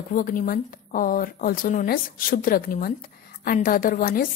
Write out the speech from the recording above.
Laghu Agnimanth, or also known as Shudra Agnimanth, and the other one is